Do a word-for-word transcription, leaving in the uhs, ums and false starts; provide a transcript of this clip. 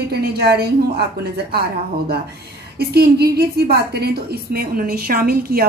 करने जा रही हूँ, आपको नज़र आ रहा होगा। इसके इंग्रेडिएंट्स की बात करें तो इसमें उन्होंने शामिल किया।